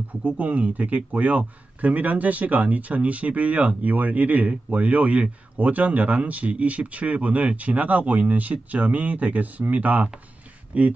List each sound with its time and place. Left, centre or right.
0.4 s speech: right